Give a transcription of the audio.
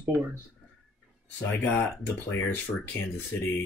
Boards. So I got the players for Kansas City.